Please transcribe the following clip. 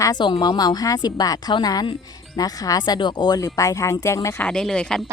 ค่าส่งเหมาเหมา50 บาทเท่านั้นนะคะ สะดวกโอนหรือปลายทางแจ้งแม่ค้าได้เลยขั้น